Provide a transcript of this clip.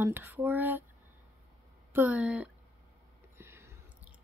For it, but.